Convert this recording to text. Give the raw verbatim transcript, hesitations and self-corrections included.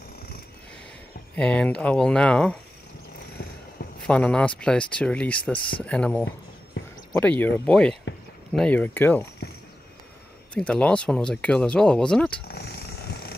And I will now find a nice place to release this animal. What are you, a boy? No, you're a girl. I think the last one was a girl as well, wasn't it?